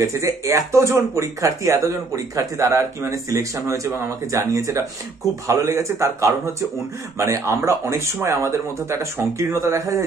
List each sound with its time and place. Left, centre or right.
0.0 s speech: right